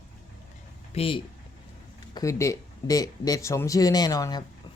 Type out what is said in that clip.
พี่ คือเด็ดเด็ดเด็ดสมชื่อแน่นอนครับ